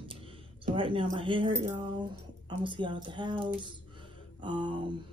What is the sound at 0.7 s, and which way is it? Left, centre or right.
Speech, centre.